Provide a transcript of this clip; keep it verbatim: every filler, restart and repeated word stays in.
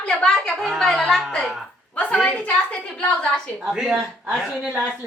आपल्या बारक्या बहीण बाईला लागतंय. बसवायचे असते ते ब्लाऊज असे. आपल्या अश्विनीला असले.